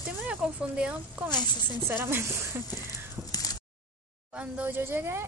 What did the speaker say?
Estoy medio confundido con eso, sinceramente. Cuando yo llegué,